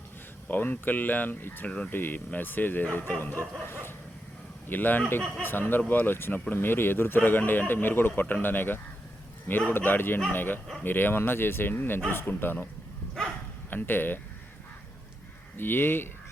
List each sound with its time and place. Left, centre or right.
0.4 s speech: left
1.6 s speech: centre
1.9 s speech: left
13.2 s bow-wow: centre
13.7 s speech: left
15.5 s speech: left